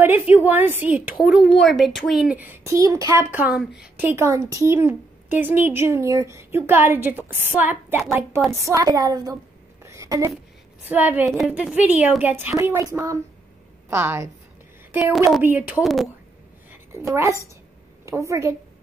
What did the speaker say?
But if you want to see a total war between Team Capcom take on Team Disney Junior, you gotta just slap that like button, slap it out of the, and if slap it. And if the video gets how many likes, Mom? 5. There will be a total war. And the rest, don't forget.